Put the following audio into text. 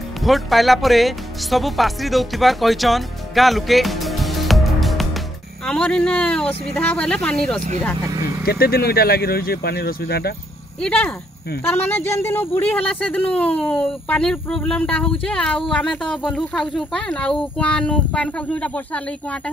Vote ପାଇଲା ପରେ ସବୁ ପାସରି ଦଉଥିବାର କହିଛନ୍ ଗାଁ ଲୁକେ। ଆମର ଇନେ ଅସୁବିଧା ବୋଇଲେ ପାନିର ଅସୁବିଧା ଖାଲି। କେତେ ଦିନ ଏଇଟା ଲାଗି ରହିছে ପାନିର ଅସୁବିଧାଟା? ଇଟା ତାର ମାନେ ଯେନ୍ ଦିନ ବୁଡ଼ି ହେଲା ସେଦିନୁ ପାନିର ପ୍ରୋବ୍ଲେମଟା ହଉଛେ। ଆଉ ଆମେ ତ ବନ୍ଧୁ ଖାଉଛୁ ପାନ୍, ଆଉ କୁଆଁନୁ ପାନ୍ ଖାଉଛୁ। ଏଇଟା ବର୍ଷା ଲାଗି କୁଆଁଟା।